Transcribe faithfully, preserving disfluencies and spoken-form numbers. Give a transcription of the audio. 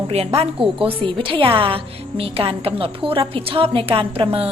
เรียนบ้านกู่โกสีวิทยา มีการกำหนดผู้รับผิดชอบในการประเมิน